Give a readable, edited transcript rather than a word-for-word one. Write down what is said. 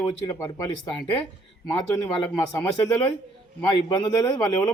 వచ్చి ఇక్కడ పరిపాలిస్తా అంటే మాతోని వాళ్ళకి మా సమస్యలు తెలియదు, మా ఇబ్బందులు తెలియదు, వాళ్ళు ఎవరో.